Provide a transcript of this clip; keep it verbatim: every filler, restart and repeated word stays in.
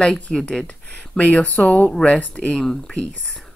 Like you did. May your soul rest in peace.